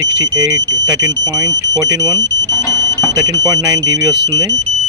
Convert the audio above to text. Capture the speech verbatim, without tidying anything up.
Sixty eight thirteen point fourteen one thirteen point nine dB వస్తుంది.